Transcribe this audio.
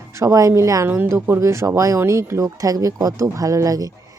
সবাই মিলে আনন্দ করবে, সবাই অনেক লোক থাকবে, কত ভালো লাগে।